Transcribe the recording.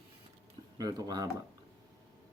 Ganito kahaba.